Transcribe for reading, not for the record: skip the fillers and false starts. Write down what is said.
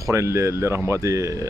اخرين اللي راهم غادي.